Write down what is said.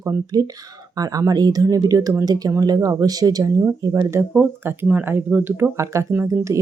Complete. আর আমার এই ধরনের ভিডিও তোমাদের কেমন লাগে অবশ্যই জানিও। এবার দেখো কাকিমার আইব্রো দুটো, আর কাকিমা কিন্তু।